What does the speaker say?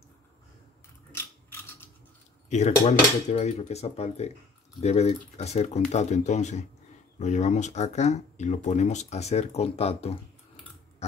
Y recuerda que te había dicho que esa parte debe de hacer contacto, entonces lo llevamos acá y lo ponemos a hacer contacto.